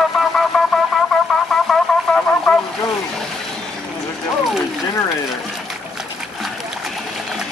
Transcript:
Go, go, go. Hooked up with the generator.